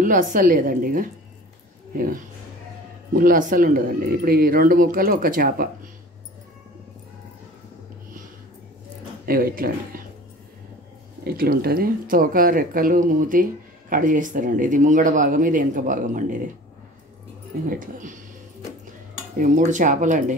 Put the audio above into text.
ముళ్ళు అస్సలు లేదండి. ఇక ముళ్ళు అస్సలు ఉండదండి. ఇప్పుడు ఈ రెండు ముక్కలు ఒక చేప. ఇగో ఇట్లా అండి, ఇట్లా ఉంటుంది. తోక, రెక్కలు, మూతి కట్ చేస్తారండి. ఇది ముంగడ భాగం, ఇది వెనక భాగం అండి. ఇది ఇగో ఇట్లా ఇవి మూడు చేపలు అండి.